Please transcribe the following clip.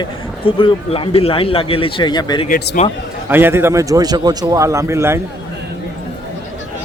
ખૂબ લાંબી લાઈન લાગેલી છે અહીંયા બેરીગેટ્સમાં. અહીંયાથી તમે જોઈ શકો છો આ લાંબી લાઈન.